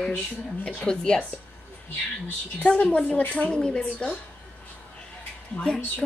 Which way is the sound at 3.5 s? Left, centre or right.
Centre.